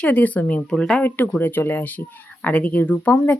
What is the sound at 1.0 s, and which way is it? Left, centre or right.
Speech, left.